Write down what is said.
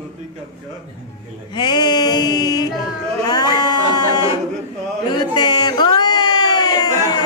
Hey! Hi! Luther! Oy!